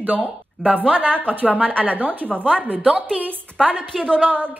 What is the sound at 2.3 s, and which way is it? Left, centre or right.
Speech, left.